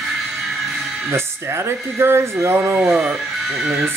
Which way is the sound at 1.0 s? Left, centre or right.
Right.